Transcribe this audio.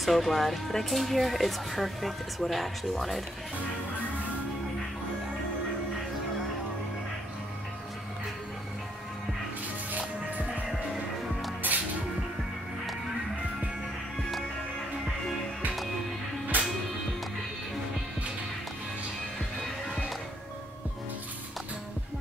So glad that I came here. It's perfect. It's what I actually wanted.